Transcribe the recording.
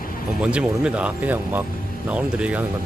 뭐 뭔지 모릅니다. 그냥 막 나오는 대로 얘기하는 건데.